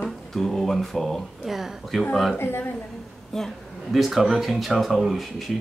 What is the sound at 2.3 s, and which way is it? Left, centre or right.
Speech, left.